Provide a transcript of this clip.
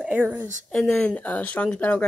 Eras, and then Strongest Battleground.